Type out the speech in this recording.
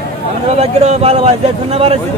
আমরা ভালো ভাই।